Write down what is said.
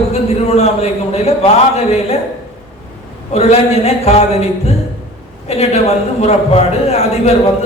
திருவண்ணாமலைக்கும் இடையில வாகரையில் ஒரு இளைஞனை காதலித்து என்னிட்ட வந்து முறைப்பாடு. அதிபர் வந்து